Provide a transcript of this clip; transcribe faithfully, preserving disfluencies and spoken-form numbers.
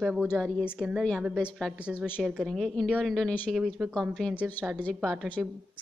है वो जारी है इसके अंदर। यहाँ पे बेस्ट प्रैक्टिसेस वो शेयर करेंगे। इंडिया और इंडोनेशिया के बीच में comprehensive strategic partnership.